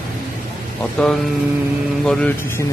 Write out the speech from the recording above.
어떤 거를 주시는.